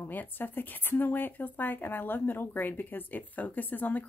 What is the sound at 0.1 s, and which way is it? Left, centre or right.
Speech, left.